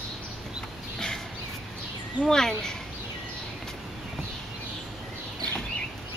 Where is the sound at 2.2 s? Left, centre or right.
Centre.